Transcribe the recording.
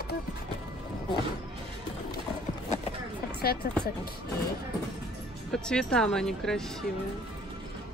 Вот это такие. По цветам они красивые.